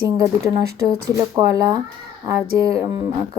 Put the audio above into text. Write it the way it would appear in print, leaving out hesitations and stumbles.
চিঙ্গা দুটো নষ্ট হচ্ছিলো, কলা আর যে।